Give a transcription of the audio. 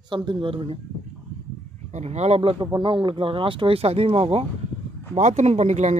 Something வருதுங்க. பாருங்க, hollow block பண்ணால் உங்களுக்கு காஸ்ட் வைஸ் அதிகமாகும். பாத்ரூம் பண்ணிக்கலாங்க.